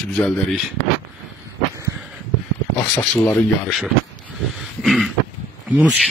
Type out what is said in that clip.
Düzəldərik. Ağsaçlıların yarışı. Yunus.